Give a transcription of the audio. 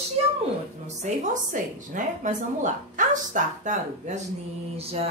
Muito, não sei vocês, né? Mas vamos lá. As tartarugas ninja.